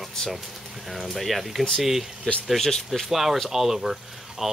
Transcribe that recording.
So, but yeah, you can see there's flowers all over.